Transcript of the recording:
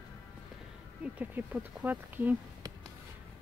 I takie podkładki.